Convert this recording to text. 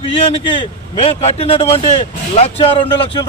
బియ్యానికి మేము కట్టినటువంటి 1,00,000 2 లక్షల.